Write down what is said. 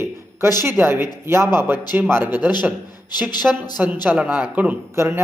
कशी द्यावीत याबाबतचे मार्गदर्शन शिक्षण संचालनालयाकडून करण्यात.